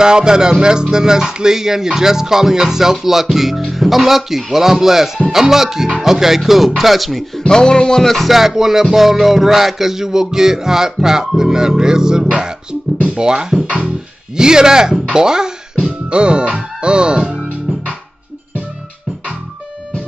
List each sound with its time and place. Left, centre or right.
0.0 s music: centre
5.9 s speech: centre
7.4 s music: centre
13.0 s speech: right
13.3 s speech: centre
13.8 s music: centre
15.8 s speech: right
17.7 s music: right